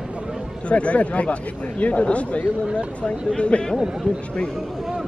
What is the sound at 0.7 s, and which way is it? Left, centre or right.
Speech, left.